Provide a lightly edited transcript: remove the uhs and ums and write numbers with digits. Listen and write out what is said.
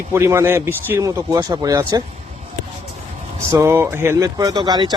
পরিমাণে বৃষ্টির মতো কুয়াশা পড়ে আছে। সো হেলমেট পরে তো গাড়ি।